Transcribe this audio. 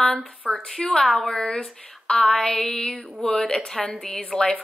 Month for 2 hours, I would attend these life